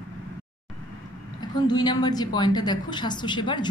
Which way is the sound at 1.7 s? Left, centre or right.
Centre.